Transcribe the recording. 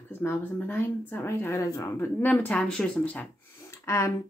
Because Mel was number 9, is that right? I don't know, but number 10, I'm sure it's number 10.